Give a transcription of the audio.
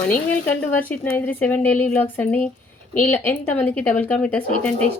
Morning, welcome to Varshith 937 daily vlogs అండి. మీలో ఎంతమందికి double ka meetha sweet and taste?